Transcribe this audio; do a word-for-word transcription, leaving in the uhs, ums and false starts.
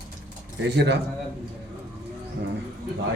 వేసిరా?